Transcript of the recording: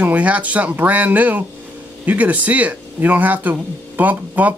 When we hatch something brand new, you get to see it. You don't have to bump.